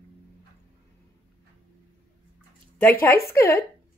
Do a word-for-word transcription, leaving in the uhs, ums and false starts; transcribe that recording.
They taste good.